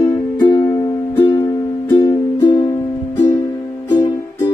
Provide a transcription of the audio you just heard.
(no speech)